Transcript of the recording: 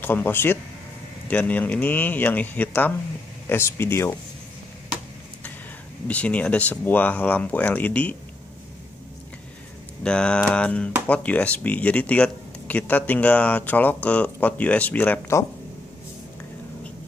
Komposit, dan yang ini yang hitam S-video. Di sini ada sebuah lampu LED dan port USB. Jadi kita tinggal colok ke port USB laptop.